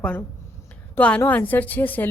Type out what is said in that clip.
તો આનો આન્સર છે.